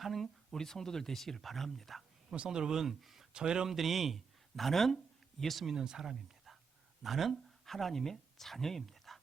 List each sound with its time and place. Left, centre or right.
0.0 s speech: centre
2.5 s speech: centre
3.3 s speech: centre
3.7 s speech: centre